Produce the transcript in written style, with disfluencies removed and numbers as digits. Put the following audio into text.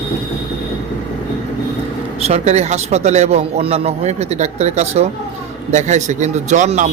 সরকারি হাসপাতালে এবং অন্যান্য হোমিওপ্যাথি ডাক্তারের কাছেও দেখাইছে, কিন্তু জ্বর।